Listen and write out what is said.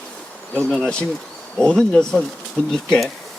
영면하신 모든 여성분들께.